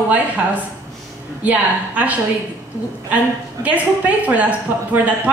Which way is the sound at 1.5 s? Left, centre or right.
Centre.